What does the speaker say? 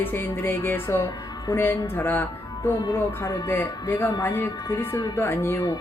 바리새인들에게서 보낸 자라. 또 물어 가로되 네가 만일 그리스도도 아니요.